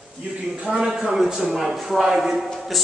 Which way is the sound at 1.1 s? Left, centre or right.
Centre.